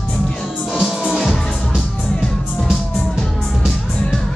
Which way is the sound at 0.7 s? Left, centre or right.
Centre.